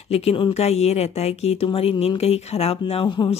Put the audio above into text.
लेकिन उनका ये रहता है कि तुम्हारी नींद कहीं ख़राब ना हो।